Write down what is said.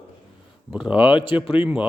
Браття, приймайте.